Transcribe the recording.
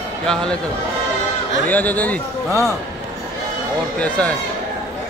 क्या हाल है सर? बढ़िया चाचा जी। हाँ। और कैसा है?